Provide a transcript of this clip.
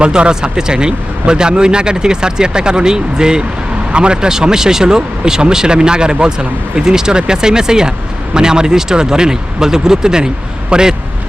বলতে ওরা ছাড়তে চায় নাই। বলতে আমি ওই নাগাড়ি থেকে ছাড়ছি একটা কারণেই যে আমার একটা সমস্যা হয়েছিল, ওই সমস্যাটা আমি নাগারে বলছিলাম, ওই জিনিসটা ওরা পেঁচাই মেচাইয়া মানে আমার এই জিনিসটা ওরা ধরে নাই, বলতে গুরুত্ব দেয় নাই। পরে